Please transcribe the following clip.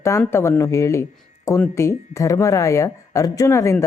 ವೃತ್ತಾಂತವನ್ನು ಹೇಳಿ ಕುಂತಿ, ಧರ್ಮರಾಯ, ಅರ್ಜುನರಿಂದ.